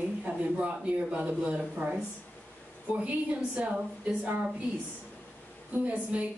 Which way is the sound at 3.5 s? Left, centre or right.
Centre.